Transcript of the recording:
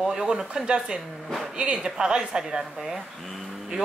요거는 큰 자수 있는 거. 이게 이제 바가지 살이라는 거예요.